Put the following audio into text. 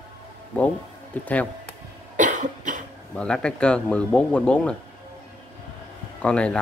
4. Tiếp theo Black Decker 14 quên 4 nè. Con này là.